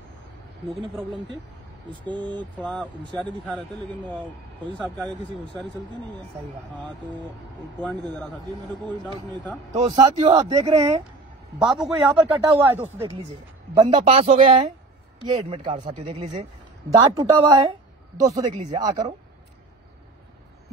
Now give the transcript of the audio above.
नोकनी problem थी, उसको थोड़ा होशियारी दिखा रहे थे, लेकिन फौजी साहब के आगे किसी होशियारी चलती नहीं है। सही बात। हाँ, तो पॉइंट दे रहा था जी, मेरे को कोई डाउट नहीं था। तो साथियों आप देख रहे हैं बाबू को यहाँ पर कटा हुआ है दोस्तों, देख लीजिए बंदा पास हो गया है। ये एडमिट कार्ड साथियों देख लीजिए, दांत टूटा हुआ है दोस्तों, देख लीजिए, आ करो।